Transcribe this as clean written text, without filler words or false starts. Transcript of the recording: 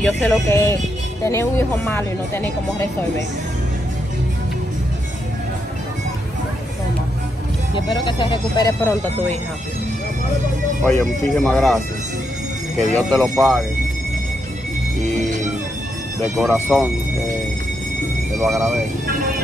Yo sé lo que es tener un hijo malo y no tener cómo resolver. Toma. Yo espero que se recupere pronto tu hija. Oye, muchísimas gracias. Que Dios te lo pague. Y de corazón te lo agradezco.